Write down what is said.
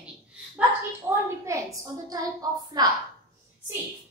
But it all depends on the type of flower. See,